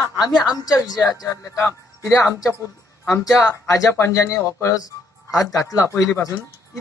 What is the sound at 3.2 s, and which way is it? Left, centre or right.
Speech, left.